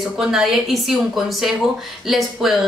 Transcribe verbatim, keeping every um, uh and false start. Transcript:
Con nadie. Y si un consejo les puedo